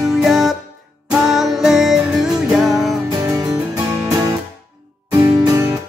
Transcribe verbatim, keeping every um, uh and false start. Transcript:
Hallelujah.